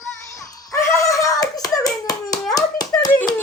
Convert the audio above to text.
Alkışla beni, alkışla beni.